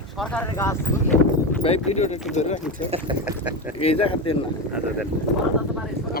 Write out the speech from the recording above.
সরকারের গাছ। ভাই, ভিডিওটা একটু ধরে রাখুন, এই জায়গা দেন না। আচ্ছা, দেন। খরচ আছে পারে।